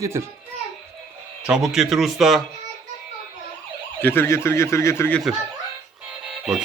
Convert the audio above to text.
Getir. Çabuk getir usta. Getir getir getir getir getir. Bak.